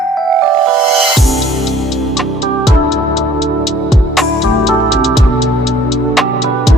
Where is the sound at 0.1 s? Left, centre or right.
Centre.